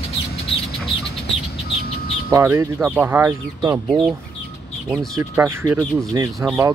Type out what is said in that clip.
Parede da barragem do Tambor, município Cachoeira dos Índios, ramal